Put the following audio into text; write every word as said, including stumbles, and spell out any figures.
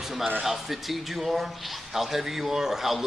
No matter how fatigued you are, how heavy you are, or how